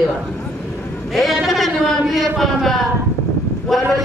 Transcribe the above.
Nataka niwaambie kwamba.